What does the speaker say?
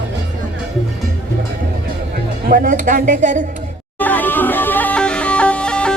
Manoj Dandekar.